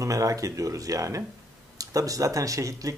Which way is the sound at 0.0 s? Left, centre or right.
Right.